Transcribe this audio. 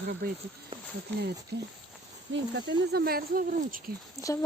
Робити котлетки. Лінка, ти не замерзла в ручки?